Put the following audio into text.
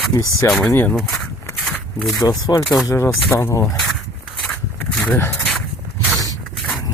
Місцями. Ні, ну, де до асфальту вже розтануло. Де.